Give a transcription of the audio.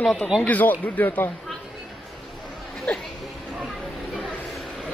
Lo to kong kijot lut diu ta.